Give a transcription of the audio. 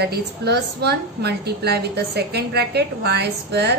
That is plus 1 multiply with the second bracket y square.